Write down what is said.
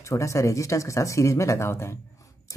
छोटा सा रेजिस्टेंस के साथ सीरीज में लगा होता है।